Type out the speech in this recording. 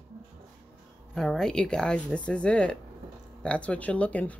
All right, you guys, this is it. That's what you're looking for.